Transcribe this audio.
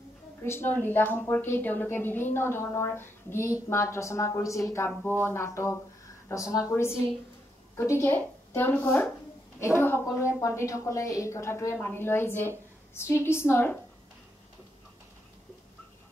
কৃষ্ণৰ লীলা সম্পৰ্কেই তেওঁলোকে বিভিন্ন ধৰণৰ গীত মাত ৰচনা কৰিছিল, কাব্য নাটক ৰচনা কৰিছিল। গতিকে তেওঁলোকৰ এইটো সকলোৱে, পণ্ডিতসকলে এই কথাটোৱে মানি লয় যে শ্ৰীকৃষ্ণৰ।